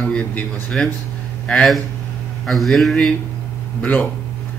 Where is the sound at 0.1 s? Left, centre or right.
Centre.